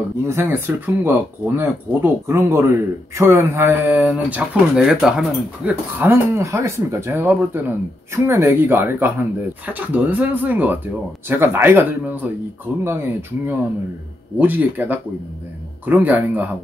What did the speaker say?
인생의 슬픔과 고뇌, 고독 그런 거를 표현하는 작품을 내겠다 하면은 그게 가능하겠습니까? 제가 볼 때는 흉내 내기가 아닐까 하는데 살짝 넌센스인 것 같아요. 제가 나이가 들면서 이 건강의 중요함을 오지게 깨닫고 있는데 뭐 그런 게 아닌가 하고.